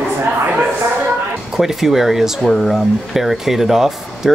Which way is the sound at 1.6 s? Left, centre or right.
Centre.